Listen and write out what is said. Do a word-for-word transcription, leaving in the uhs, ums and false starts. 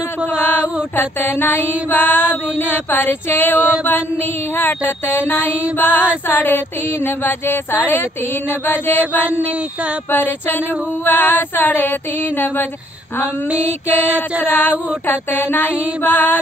सुपवा उठत नहीं बा, बिन परचे ओ बन्नी हटत नहीं बा। साढ़े तीन बजे साढ़े तीन बजे बन्नी का परछन हुआ। साढ़े तीन बजे मम्मी के अचरा उठत नहीं बा।